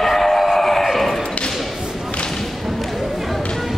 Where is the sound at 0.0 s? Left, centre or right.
Centre.